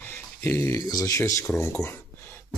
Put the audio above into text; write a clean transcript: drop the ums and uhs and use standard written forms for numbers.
І зачесть кромку.